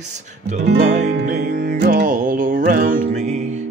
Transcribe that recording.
The lightning all around me.